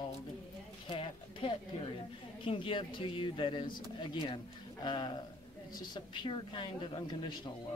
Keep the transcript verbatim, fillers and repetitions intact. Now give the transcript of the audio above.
Cat, pet period, can give to you that is, again, uh, it's just a pure kind of unconditional love.